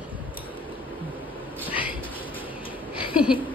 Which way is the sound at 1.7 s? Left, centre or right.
Centre.